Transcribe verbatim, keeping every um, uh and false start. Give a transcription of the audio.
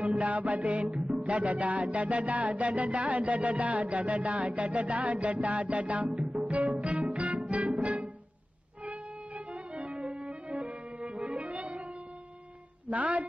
உண்டாவதேன்? டடடா டடடா டடடா டடடா டடடா டடடா டடா டடா.